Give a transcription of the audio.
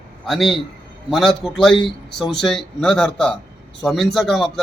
आणि मनात कुठलाही संशय न धरता स्वामींचं काम आपल्या.